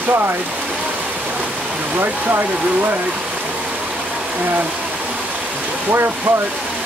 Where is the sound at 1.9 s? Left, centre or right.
Right.